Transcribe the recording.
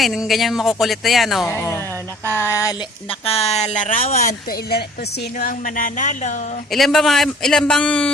Yung ganyan makukulit na yan, oh. Nakalarawan kung sino ang mananalo. Ilan bang